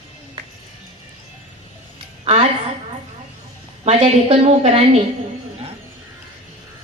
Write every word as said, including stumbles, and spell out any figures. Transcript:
आज माझ्या ढेकणमोहकरांनी.